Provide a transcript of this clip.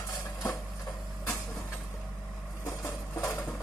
(no speech)